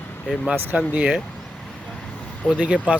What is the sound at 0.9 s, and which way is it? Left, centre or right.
Speech, centre.